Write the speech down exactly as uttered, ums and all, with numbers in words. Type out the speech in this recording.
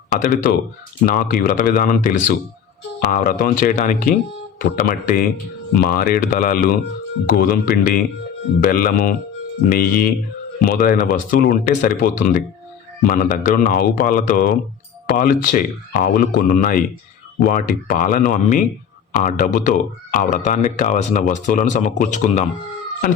అతడితో, నాకు ఈ వ్రత విధానం తెలుసు. ఆ వ్రతం చేయటానికి పుట్టమట్టి, మారేడు దళాలు, గోధుమ పిండి, బెల్లము, నెయ్యి మొదలైన వస్తువులు ఉంటే సరిపోతుంది. మన దగ్గరున్న ఆవు పాలతో పాలుచ్చే ఆవులు కొన్నున్నాయి. వాటి పాలను అమ్మి ఆ డబ్బుతో ఆ వ్రతానికి కావలసిన వస్తువులను సమకూర్చుకుందాం. అని.